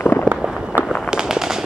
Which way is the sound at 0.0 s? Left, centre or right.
Left.